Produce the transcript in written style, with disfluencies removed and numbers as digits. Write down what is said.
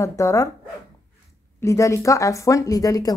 الضرر. لذلك.